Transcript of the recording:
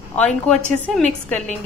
और इनको अच्छे से मिक्स कर लेंगे।